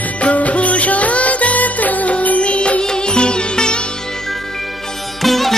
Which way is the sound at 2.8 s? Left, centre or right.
Left.